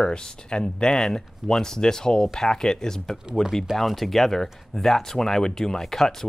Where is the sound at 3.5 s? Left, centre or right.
Centre.